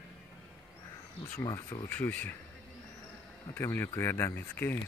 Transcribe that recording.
Тут шмат хто вучыўся. У тым ліку і Адам Міцкевіч.